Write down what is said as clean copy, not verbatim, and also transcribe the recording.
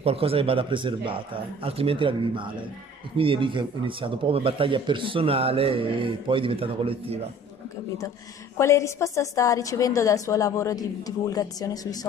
Qualcosa che vada preservata, altrimenti la vivi male. E quindi è lì che ho iniziato un po' come battaglia personale e poi è diventata collettiva. Ho capito. Quale risposta sta ricevendo dal suo lavoro di divulgazione sui social?